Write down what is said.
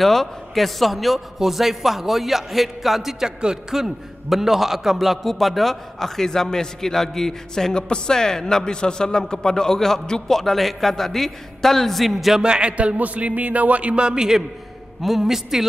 Kisohnyo Huzaifah royak เหตุการณ์ที่จะเกิดขึ้น Bendo hok akan berlaku pado akhir zame sikit lagi, sehinggo pese Nabi sallallahu alaihi wasallam kepado ore hok jupo dale เหตุการณ์ tadi, talzim jama'atal muslimina wa imamihim. Mu mesti